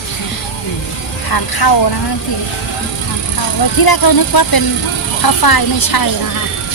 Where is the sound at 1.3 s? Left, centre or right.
Left.